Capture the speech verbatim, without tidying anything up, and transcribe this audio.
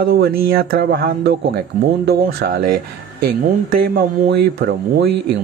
Venía trabajando con Edmundo González en un tema muy pero muy